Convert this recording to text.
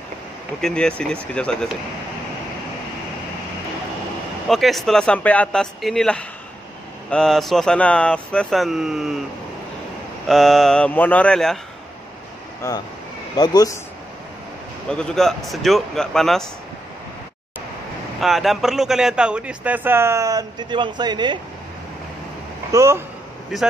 Mungkin dia sini sekejap saja sih. Oke, setelah sampai atas, inilah suasana stesen monorail ya. Bagus. Bagus juga, sejuk, nggak panas. Dan perlu kalian tahu di stesen Titiwangsa ini tuh di sana.